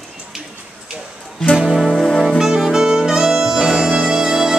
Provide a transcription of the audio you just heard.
(no speech)